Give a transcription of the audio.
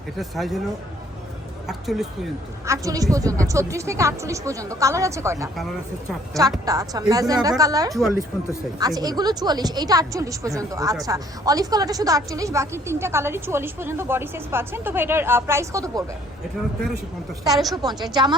এটা সাইজ হলো 48 পর্যন্ত। 48 পর্যন্ত, 36 থেকে 48 পর্যন্ত। কালার আছে কয়টা? কালার আছে চারটা। চারটা। আচ্ছা, ম্যাজেন্ডা কালার। 44 পর্যন্ত সাইজ। আচ্ছা, এগুলো 44, এইটা 48 পর্যন্ত। আচ্ছা, অলিভ কালারটা শুধু 48, বাকি তিনটা কালারই 44 পর্যন্ত বডি সাইজ পাচ্ছেন। তবে এটার প্রাইস কত পড়বে? এটা হলো 1350। 1350। জামা।